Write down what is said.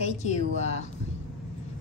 Cái chiều.